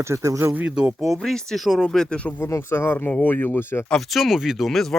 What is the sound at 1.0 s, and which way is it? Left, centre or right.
Speech, centre.